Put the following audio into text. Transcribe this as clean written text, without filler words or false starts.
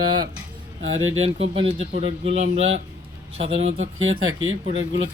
Radiant কোম্পানির যে প্রোডাক্টগুলো আমরা সাধারণত খেয়ে থাকি, প্রোডাক্টগুলো।